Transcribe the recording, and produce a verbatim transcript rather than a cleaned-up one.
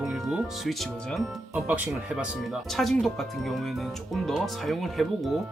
공일구 스위치 버전 unboxing을 해봤습니다. charging dock 같은 경우에는 조금 더 사용을 해보고.